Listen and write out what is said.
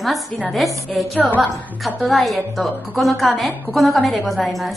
ます。りなです。今日はカットダイエット9日目でございます。